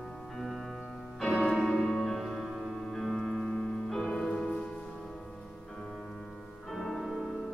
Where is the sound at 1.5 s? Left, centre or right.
Centre.